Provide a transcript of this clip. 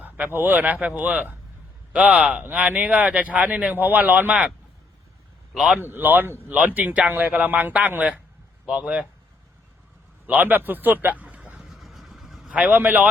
แป๊บพาวเวอร์นะแป๊บพาวเวอร์ ก็งานนี้ก็จะช้านิดนึงเพราะว่าร้อนมาก ร้อนร้อนร้อนจริงจังเลยกระมังตั้งเลย บอกเลย ร้อนแบบสุดๆอะ ใครว่าไม่ร้อน